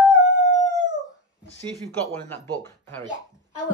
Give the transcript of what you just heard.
See if you've got one in that book, Harry. Yeah, I will.